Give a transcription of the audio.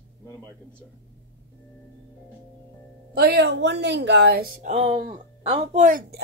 None of my concern. Oh yeah, one thing, guys. I'm gonna put.